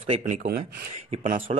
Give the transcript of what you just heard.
Subscribe பண்ணிக்கோங்க. இப்போ நான் சொல்ல